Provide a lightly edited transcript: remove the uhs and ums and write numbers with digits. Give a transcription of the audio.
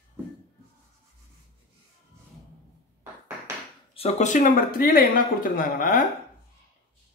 So question number 3ல என்ன கொடுத்துருந்தாங்கன்னா,